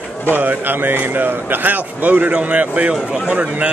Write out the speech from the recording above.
But, I mean, the House voted on that bill. It was 109.